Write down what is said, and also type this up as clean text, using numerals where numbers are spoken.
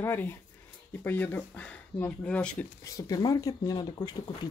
Феррари и поеду в наш ближайший супермаркет. Мне надо кое-что купить.